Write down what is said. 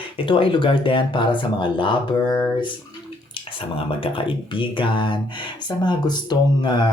Ito ay lugar din para sa mga lovers, sa mga magkakaibigan, sa mga gustong